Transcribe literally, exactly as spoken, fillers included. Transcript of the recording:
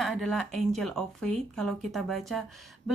Adalah Angel of Faith. Kalau kita baca.